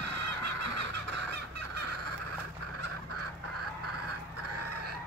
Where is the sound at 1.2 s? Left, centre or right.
Right.